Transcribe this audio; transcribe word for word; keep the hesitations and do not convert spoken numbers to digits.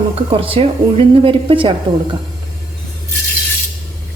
നമുക്ക് കുറച്ച് ഉഴുന്ന് പരിപ്പ് ചേർത്ത് കൊടുക്കാം.